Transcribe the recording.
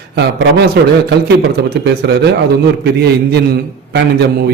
பிரபாஸோடைய கல்கி படத்தை பற்றி பேசுகிறாரு. அது வந்து ஒரு பெரிய Indian pan India movie.